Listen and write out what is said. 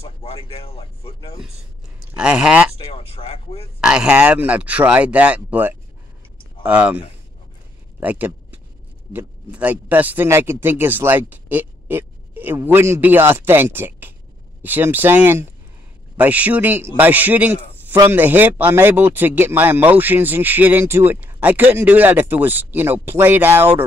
Like writing down like footnotes to stay on track with? I have, and I've tried that, but Oh, okay. like the best thing I could think is like it wouldn't be authentic. You see what I'm saying? By shooting from the hip, I'm able to get my emotions and shit into it. I couldn't do that if it was, you know, played out or